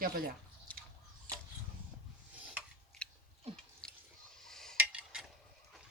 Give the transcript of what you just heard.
แจ่วปลาแดก